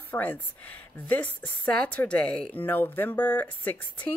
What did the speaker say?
Conference this Saturday, November 16th.